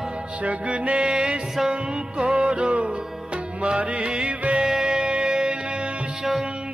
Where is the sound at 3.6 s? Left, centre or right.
Right.